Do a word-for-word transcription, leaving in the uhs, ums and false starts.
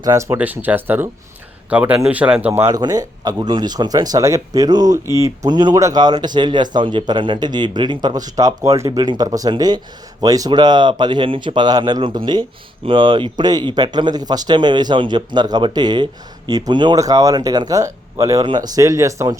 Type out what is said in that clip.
Transportation చేస్తారు. కాబట్టి అన్ని విషయాలు ఆయనతో మాట్లాడుకుని ఆ గుడ్లను తీసుకోండి ఫ్రెండ్స్. అలాగే పెరు ఈ పుంజును కూడా కావాలంటే సేల్ చేస్తామని చెప్పారండి. అంటే ఇది breeding purpose, top quality breeding purpose అండి. వయసు కూడా పదిహేను నుంచి పదహారు నెలలు ఉంటుంది. ఆ, ఇప్పుడే ఈ పెట్టల మీదకి ఫస్ట్ టైం వేసామని చెప్తున్నారు. కాబట్టి ఈ పుంజును కూడా కావాలంటే కనుక వాళ్ళు ఎవరైనా సేల్ చేస్తామని.